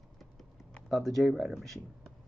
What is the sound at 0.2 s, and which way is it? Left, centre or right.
Typing, centre.